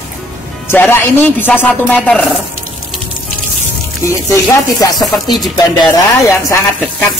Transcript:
Jarak ini bisa 1 meter, sehingga tidak seperti di bandara yang sangat dekat.